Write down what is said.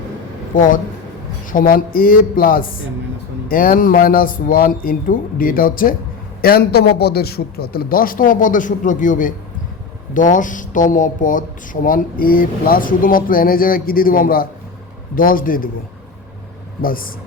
পদ সমান a plus n minus one into d। এটা হচ্ছে এনতম পদের সূত্র। তাহলে 10তম পদের সূত্র কী হবে? 10তম পদ সমান এ প্লাস, শুধুমাত্র এনের জায়গায় কী দিয়ে দেবো আমরা? 10 দিয়ে দেবো, বাস।